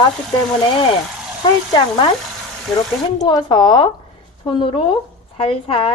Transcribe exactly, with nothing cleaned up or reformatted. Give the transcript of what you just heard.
나왔기 때문에 살짝만 이렇게 헹구어서 손으로 살살.